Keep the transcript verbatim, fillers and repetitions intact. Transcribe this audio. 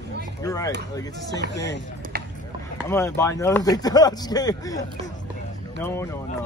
You're right. Like, it's the same thing. I'm gonna buy another Victor. I'm just kidding. No, no, no.